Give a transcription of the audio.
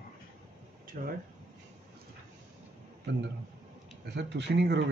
4 15। Sir तुसी नहीं करोगे?